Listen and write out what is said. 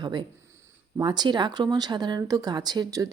হবে। মাছির আক্রমণ সাধারণত গাছের যদি